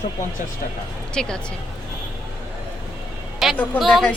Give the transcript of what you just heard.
50 টাকা। ঠিক আছে, একদম।